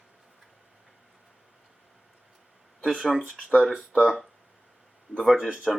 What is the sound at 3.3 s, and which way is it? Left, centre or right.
Speech, centre.